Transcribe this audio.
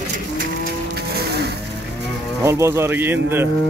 Mol bozoriga endi.